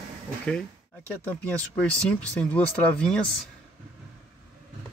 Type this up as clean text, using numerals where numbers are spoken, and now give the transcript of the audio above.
Ok? Aqui a tampinha é super simples, tem duas travinhas.